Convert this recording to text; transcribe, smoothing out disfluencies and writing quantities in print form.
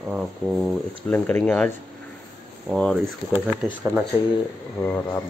आपको एक्सप्लेन करेंगे आज, और इसको कैसा टेस्ट करना चाहिए। और आप।